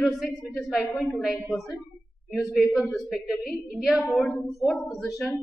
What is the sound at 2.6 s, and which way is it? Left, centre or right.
A woman's voice, centre.